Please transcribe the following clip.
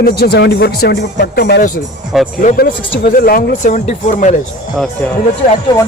వచ్చి 74కి 74 పక్క మైలేజ్ వస్తుంది. లోకల్ 65, లాంగ్ లో 74 మైలేజ్. ఇది వచ్చి యాక్టివా.